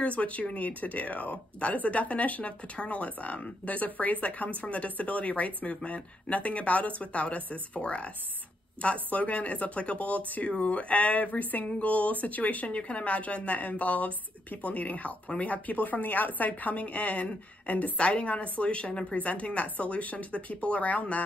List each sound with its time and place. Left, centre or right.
0.0 s speech: left